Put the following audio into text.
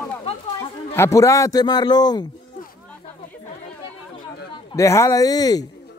Apurate, Marlon. Déjala ahí.